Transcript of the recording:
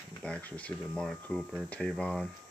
Backs receiver Mark Cooper, Tavon.